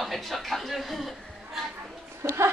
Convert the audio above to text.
Headshot captain.